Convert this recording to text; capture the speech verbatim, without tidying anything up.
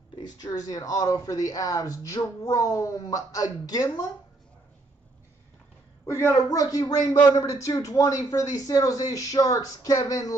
Base jersey and auto for the Avs, Jarome Iginla. We've got a rookie rainbow number to two twenty for the San Jose Sharks, Kevin